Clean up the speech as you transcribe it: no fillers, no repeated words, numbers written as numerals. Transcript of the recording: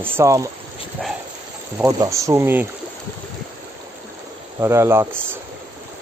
Sam. Woda szumi. Relaks.